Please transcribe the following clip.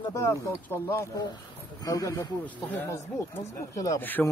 نبات لو طلعته أو قال بابونج. صحيح، مزبوط مزبوط كلامه.